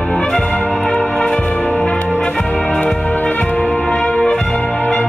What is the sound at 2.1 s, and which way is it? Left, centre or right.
Music, centre.